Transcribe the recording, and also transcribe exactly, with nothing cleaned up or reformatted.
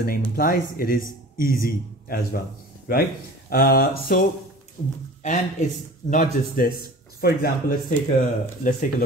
The name implies, it is easy as well, right? Uh, so, and it's not just this. For example, let's take a let's take a look.